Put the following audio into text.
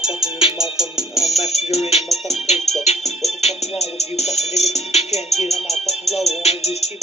Fucking motherfucking messenger and motherfucking Facebook. What the fuck wrong with you fucking niggas? You can't get on my fucking level on this cheap.